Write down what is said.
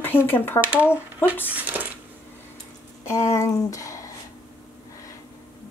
Pink and purple. Whoops. And